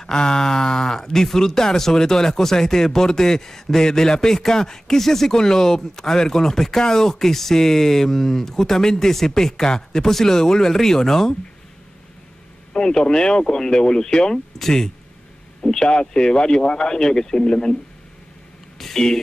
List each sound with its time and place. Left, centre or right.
0.0 s speech: centre
12.7 s speech: centre
18.8 s speech: centre